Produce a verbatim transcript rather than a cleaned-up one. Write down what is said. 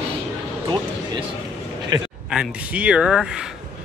Don't eat this. And here.